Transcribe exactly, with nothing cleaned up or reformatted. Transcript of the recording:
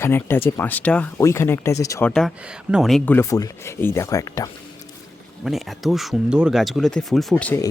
এখানে একটা আছে পাঁচটা, ওইখানে একটা আছে ছটা, মানে অনেকগুলো ফুল। এই দেখো একটা, মানে এত সুন্দর গাছগুলোতে ফুল ফুটছে।